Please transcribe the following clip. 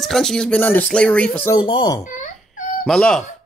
This country has been under slavery for so long. My love.